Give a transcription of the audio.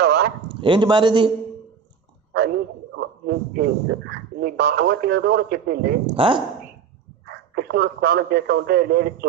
ఏంటి మారేది? నీ భగవద్గీత కూడా చెప్పింది, కృష్ణుడు స్నానం చేస్తూ ఉంటే లేడీస్.